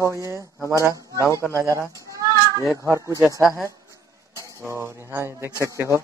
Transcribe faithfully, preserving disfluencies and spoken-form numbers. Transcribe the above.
ये हमारा गांव का नज़ारा, ये घर कुछ ऐसा है और यहाँ ये देख सकते हो।